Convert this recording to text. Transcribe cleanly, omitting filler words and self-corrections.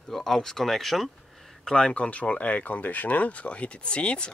It's got aux connection, climate control, air conditioning. It's got heated seats.